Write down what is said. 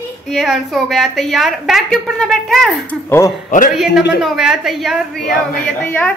ये हर्ष हो गया तैयार, बैग के ऊपर ना बैठा। ओ, अरे ये नमन हो गया तैयार, रिया हो गई है तैयार।